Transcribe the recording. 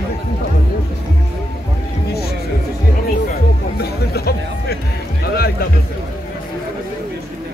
I like double.